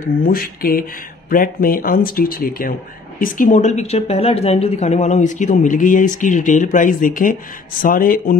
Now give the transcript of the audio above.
मुश्क के प्रेट में अनस्टिच लेके आऊँ। इसकी मॉडल पिक्चर पहला डिज़ाइन जो दिखाने वाला हूँ इसकी तो मिल गई है। इसकी रिटेल प्राइस देखें 19.5।